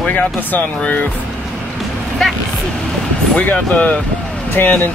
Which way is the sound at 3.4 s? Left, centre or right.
Left.